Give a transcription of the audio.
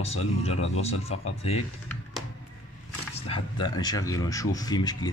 وصل، مجرد وصل فقط هيك، بس لحتى نشغل ونشوف في مشكلة.